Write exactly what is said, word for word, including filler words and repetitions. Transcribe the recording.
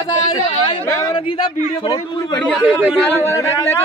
आज बाबा की वीडियो बनेगी पूरी बढ़िया। माला वाला।